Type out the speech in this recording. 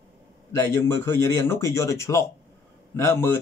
ដែលយើងមើលឃើញរាងនោះ គេយកទៅឆ្លុះណាមើល។